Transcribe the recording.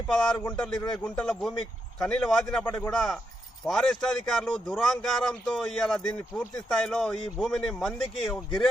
16 గుంటలు 20 గుంటల భూమి కనీలు వాదినప్పటికీ కూడా ఫారెస్ట్ అధికారులు దురహంకారంతో ఇవాళ దీన్ని పూర్తి స్థాయిలో ఈ భూమిని మందికి.